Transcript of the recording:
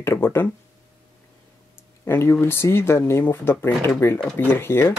Button, and you will see the name of the printer will appear here.